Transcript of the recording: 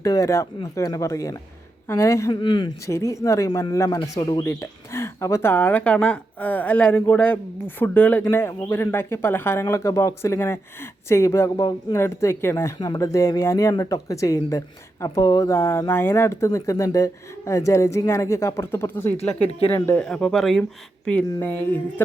വരാം എന്നൊക്കെ ഇങ്ങനെ പറയുകയാണ്. അങ്ങനെ ശരി എന്ന് പറയും നല്ല മനസ്സോട് കൂടിയിട്ട്. അപ്പോൾ താഴെ കാണാൻ എല്ലാവരും കൂടെ ഫുഡുകൾ ഇങ്ങനെ ഇവരുണ്ടാക്കിയ പലഹാരങ്ങളൊക്കെ ബോക്സിലിങ്ങനെ ചെയ്യുമ്പോൾ ഇങ്ങനെ എടുത്ത് വെക്കുകയാണ്. നമ്മുടെ ദേവയാനിയാണ് കേട്ടൊക്കെ ചെയ്യുന്നത്. അപ്പോൾ നയന അടുത്ത് നിൽക്കുന്നുണ്ട്, ജലജിങ്ങാനൊക്കെ അപ്പുറത്ത് ഇപ്പുറത്ത് സീറ്റിലൊക്കെ ഇരിക്കുന്നുണ്ട്. അപ്പോൾ പറയും പിന്നെ ഇത്ര.